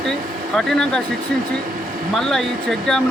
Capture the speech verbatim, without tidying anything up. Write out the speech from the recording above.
కఠినంగా శిక్షించి మళ్ళీ ఈ చెక్ డ్యామ్ను.